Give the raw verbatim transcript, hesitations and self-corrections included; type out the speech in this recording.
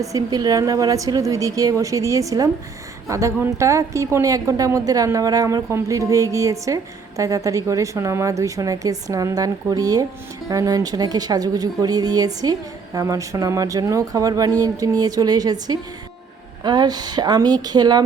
Simple রান্না বাড়া ছিল, দুই দিকে বসিয়ে দিয়েছিলাম। আধা ঘন্টা কি পৌনে এক ঘন্টার মধ্যে রান্নাবাড়া আমার কমপ্লিট হয়ে গিয়েছে। তাই তাড়াতাড়ি করে সোনামা দুই সোনাকে স্নান দান করিয়ে নয়ন সোনাকে সাজুগুজু করিয়ে দিয়েছি। আমার সোনামার জন্য খাবার বানিয়ে নিয়ে চলে এসেছি। আর আমি খেলাম।